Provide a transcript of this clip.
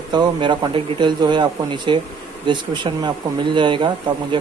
सकता हूँ। मेरा कॉन्टैक्ट डिटेल जो है आपको नीचे डिस्क्रिप्शन में आपको मिल जाएगा, तो आप मुझे।